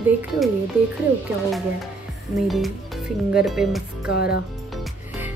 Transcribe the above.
देख रहे हो, ये देख रहे हो क्या हो गया मेरी फिंगर पे मस्कारा।